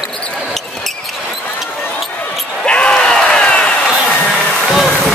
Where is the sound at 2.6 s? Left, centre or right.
Centre.